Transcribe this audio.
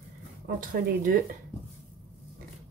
Entre les deux.